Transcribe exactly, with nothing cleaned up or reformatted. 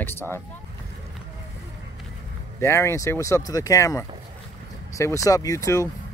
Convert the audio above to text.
Next time. Darian, say what's up to the camera. Say what's up, YouTube.